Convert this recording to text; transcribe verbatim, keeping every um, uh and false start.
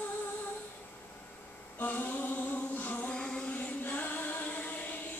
Oh, holy night.